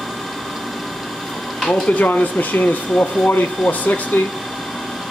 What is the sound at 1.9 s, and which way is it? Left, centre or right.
Speech, left.